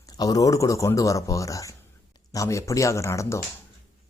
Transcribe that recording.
அவரோடு கூட கொண்டு வரப்போகிறார். நாம் எப்படியாக நடந்தோம்?